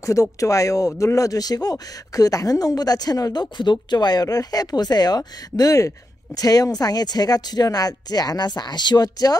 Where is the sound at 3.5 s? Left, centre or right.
Left.